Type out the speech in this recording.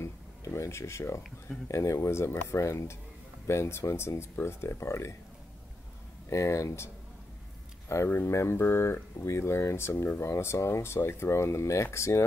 Dementia show, and it was at my friend Ben Swinson's birthday party. And I remember we learned some Nirvana songs to like throw in the mix, you know.